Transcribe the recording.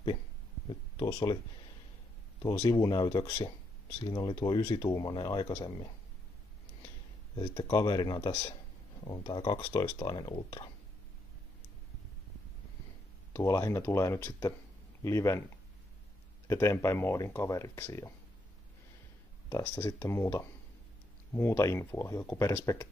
Nyt tuossa oli tuo sivunäytöksi. Siinä oli tuo 9-tuumainen aikaisemmin. Ja sitten kaverina tässä on tämä 12 Ultra. Tuo lähinnä tulee nyt sitten liven eteenpäin moodin kaveriksi ja tästä sitten muuta infoa, joku.